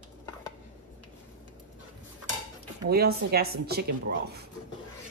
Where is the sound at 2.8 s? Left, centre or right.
Right.